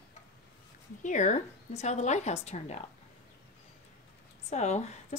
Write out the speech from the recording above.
Here is how the lighthouse turned out. So this